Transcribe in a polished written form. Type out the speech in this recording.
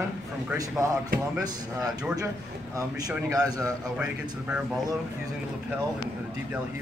From Gracie Barra, Columbus, Georgia. I'll be showing you guys a way to get to the Berimbolo using the lapel and the deep De La.